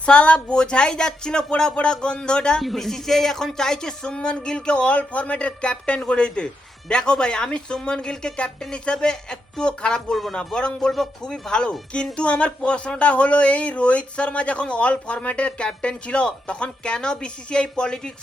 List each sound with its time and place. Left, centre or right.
0.0 s speech: left
2.6 s speech: centre; by 11.7 s left
12.1 s speech: left